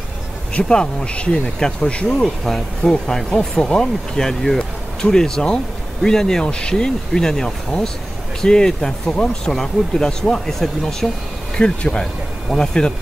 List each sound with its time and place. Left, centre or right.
0.6 s speech: centre
2.2 s speech: centre
11.5 s speech: centre